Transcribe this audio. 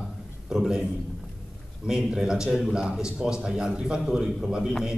problemi, mentre la cellula esposta agli altri fattori probabilmente